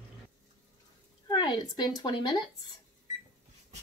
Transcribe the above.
All right, it's been 20 minutes.